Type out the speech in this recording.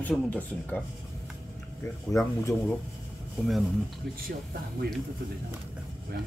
문자 쓰니까 고향 무종으로 보면은 끝이 없다 뭐 이런 뜻도 되잖아. 고향.